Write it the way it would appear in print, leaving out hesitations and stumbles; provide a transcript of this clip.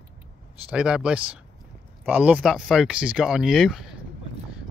Stay there, Bliss. But I love that focus he's got on you.